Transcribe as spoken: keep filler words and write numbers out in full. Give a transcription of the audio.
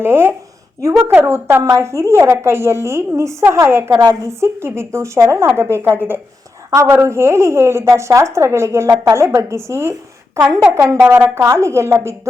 ಯುವಕರು ತಮ್ಮ ಹಿರಿಯರ ಕೈಯಲ್ಲಿ ನಿಸ್ಸಹಾಯಕರಾಗಿ ಸಿಕ್ಕಿಬಿದ್ದು ಶರಣಾಗಬೇಕಾಗಿದೆ. ಅವರು ಹೇಳಿ ಹೇಳಿದ ಶಾಸ್ತ್ರಗಳಿಗೆಲ್ಲ ತಲೆ ಬಗ್ಗಿಸಿ, ಕಂಡ ಕಂಡವರ ಕಾಲಿಗೆಲ್ಲ ಬಿದ್ದು.